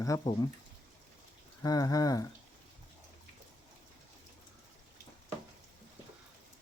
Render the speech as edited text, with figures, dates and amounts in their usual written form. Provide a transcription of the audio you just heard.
ครับผม 55